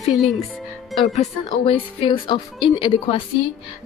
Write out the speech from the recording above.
Feelings. A person always feels of inadequacy.